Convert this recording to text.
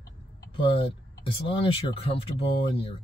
But as long as you're comfortable and you're